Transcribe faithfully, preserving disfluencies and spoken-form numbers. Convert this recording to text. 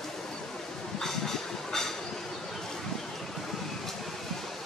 (no speech)